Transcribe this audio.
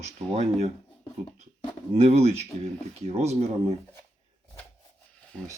Налаштування. Тут невеличкий він такий розмірами. Ось.